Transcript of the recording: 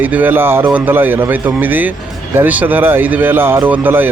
5,689, గరిష్ట ధర 5,600.